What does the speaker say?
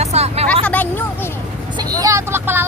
Rasa mewah. Rasa banyu ini. Iya, tulak.